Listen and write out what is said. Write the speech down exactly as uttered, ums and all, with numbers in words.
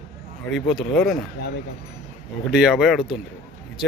అడిగిపోతున్నారు ఎవరైనా? ఒకటి యాభై అడుగుతుండ్రు. ఇచ్చే.